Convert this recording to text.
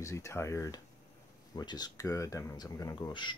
Tired, which is good. That means I'm gonna go.